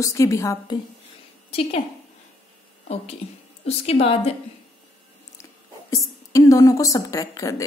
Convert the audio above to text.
उसके बिहाफ पे, ठीक है, ओके। उसके बाद इन दोनों को सब्ट्रैक्ट कर दे।